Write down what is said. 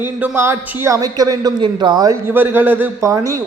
மீண்டும் ஆட்சி அமைக்க வேண்டும் என்றால் இவர்களது பணி.